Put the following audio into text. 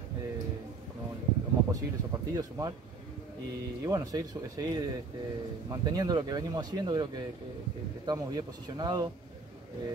Lo más posible esos partidos, sumar y bueno, seguir manteniendo lo que venimos haciendo. Creo que estamos bien posicionados.